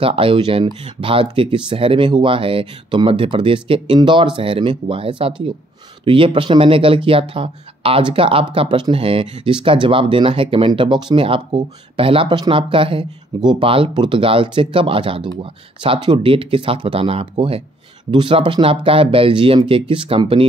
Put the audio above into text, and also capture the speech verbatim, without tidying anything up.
का आयोजन भारत के किस शहर में हुआ है? तो मध्य प्रदेश के इंदौर शहर में हुआ है साथियों। तो ये प्रश्न मैंने कल किया था। आज का आपका प्रश्न है जिसका जवाब देना है कमेंट बॉक्स में आपको। पहला प्रश्न आपका है, गोपाल पुर्तगाल से कब आज़ाद हुआ? साथियों डेट के साथ बताना आपको है। दूसरा प्रश्न आपका है, बेल्जियम के किस कंपनी